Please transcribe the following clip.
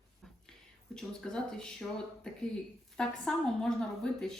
Хочу вам сказати, що так само можна робити.